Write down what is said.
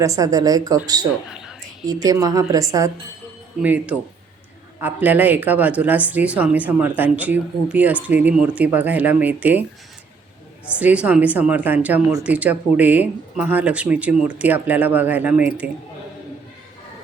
प्रसादालय कक्ष, इथे महाप्रसाद मिळतो. आपल्याला एका बाजूला श्री स्वामी समर्थांची उभी असलेली मूर्ती बघायला मिळते. श्री स्वामी समर्थांच्या मूर्तीच्या पुढे महालक्ष्मीची मूर्ती आपल्याला बघायला मिळते.